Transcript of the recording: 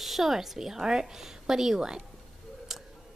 Sure, sweetheart. What do you want?